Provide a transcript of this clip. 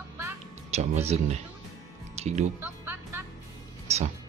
Chọn vào dừng này, kích đúp. Xong.